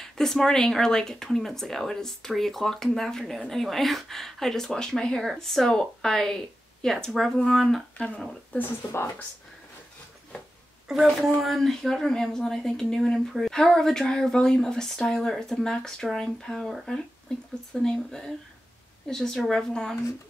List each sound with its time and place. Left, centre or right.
0.0 s speech: centre
8.5 s speech: left
10.9 s speech: centre
11.4 s speech: centre
17.3 s speech: centre